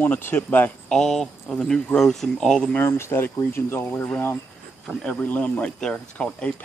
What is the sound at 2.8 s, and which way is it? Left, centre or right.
Speech, left.